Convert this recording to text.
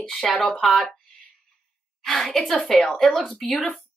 Shadow Pot. It's a fail. It looks beautiful.